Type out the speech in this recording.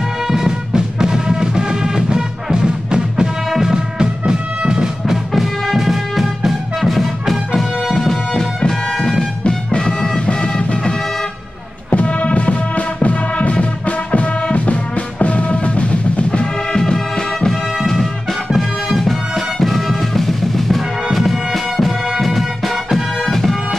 (no speech)